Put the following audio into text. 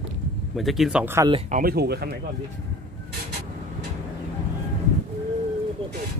เหมือนจะกินสองคันเลย เอาไม่ถูกเลยคันไหนก่อนดี